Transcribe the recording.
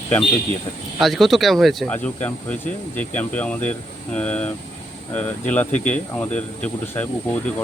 ক্যাম্পে দিয়ে থাকি। আজকেও তো ক্যাম্প হয়েছে। আজও ক্যাম্প হয়েছে, যে ক্যাম্পে আমাদের জেলা থেকে আমাদের ডেপুটি সাহেব উপ।